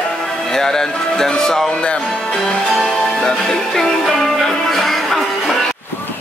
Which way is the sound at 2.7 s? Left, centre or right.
Centre.